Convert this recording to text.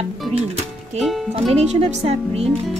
Green. Okay, combination of sap green.